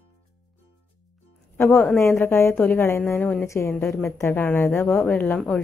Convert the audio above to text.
അപ്പോൾ നേന്ത്രക്കായ തൊലി കളയുന്നതിന് മുന്നേ ചെയ്യേണ്ട ഒരു മെത്തേഡാണിത്. അപ്പോൾ വെള്ളം